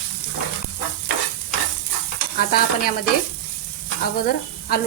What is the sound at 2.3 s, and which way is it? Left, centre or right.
Speech, centre.